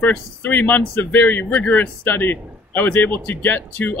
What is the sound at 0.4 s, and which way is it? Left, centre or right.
Speech, left.